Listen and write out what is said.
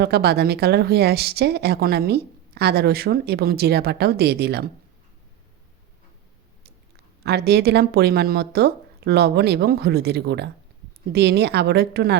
হালকা বাদামি কালার হয়ে আসছে। এখন আমি আদা রসুন এবং জিরা বাটাও দিয়ে দিলাম। আর দিয়ে দিলাম পরিমাণ মতো লবণ এবং হলুদের গুঁড়া। দিয়ে নিয়ে আবারও একটু।